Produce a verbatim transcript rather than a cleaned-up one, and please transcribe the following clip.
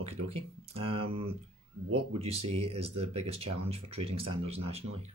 Okie dokie. Um, what would you say is the biggest challenge for trading standards nationally?